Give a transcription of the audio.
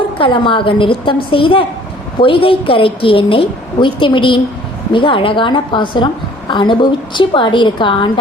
களமாக நிறுத்தம் செய்த பொய்கை கரைக்கு என்னை உய்த்தமிடீன். மிக அழகான பாசுரம், அனுபவிச்சு பாடியிருக்க.